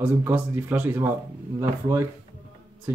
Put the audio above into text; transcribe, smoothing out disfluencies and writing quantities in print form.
Also kostet die Flasche, ich sag mal, Laphroaig 10